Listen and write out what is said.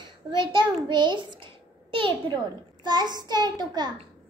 with a waste tape roll. First I took a